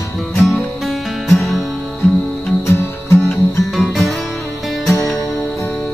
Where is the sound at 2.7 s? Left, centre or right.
Left.